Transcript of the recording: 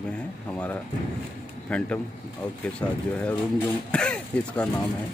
में है हमारा फैंटम और के साथ जो है रुमझुम इसका नाम है।